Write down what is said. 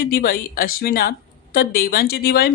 दिवाळी अश्विनात तर देवांची दिवाळी.